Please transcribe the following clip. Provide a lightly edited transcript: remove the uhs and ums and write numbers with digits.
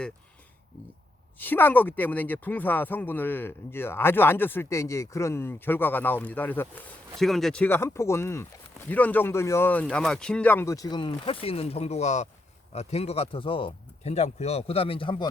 심한 거기 때문에 이제 붕사 성분을 이제 아주 안 줬을 때 이제 그런 결과가 나옵니다. 그래서 지금 이제 제가 한 폭은 이런 정도면 아마 김장도 지금 할 수 있는 정도가 된 것 같아서 괜찮고요. 그 다음에 이제 한번.